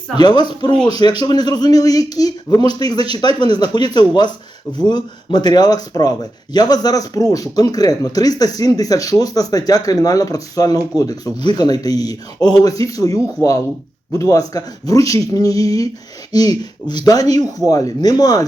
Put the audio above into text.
Я вас прошу, якщо ви не зрозуміли, які, ви можете їх зачитати, вони знаходяться у вас в матеріалах справи. Я вас зараз прошу конкретно 376 стаття Кримінально-процесуального кодексу. Виконайте її, оголосіть свою ухвалу, будь ласка, вручіть мені її. І в даній ухвалі нема.